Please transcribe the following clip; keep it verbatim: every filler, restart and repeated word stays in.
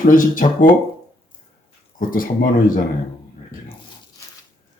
원씩 찾고 그것도 삼만 원이잖아요. 이렇게 나오고.